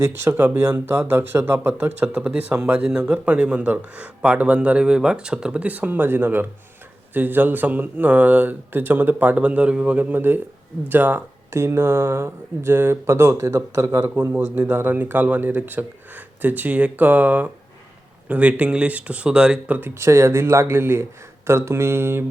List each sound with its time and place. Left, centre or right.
0.0 s speech: right
0.4 s speech: right
11.5 s speech: right
19.9 s speech: right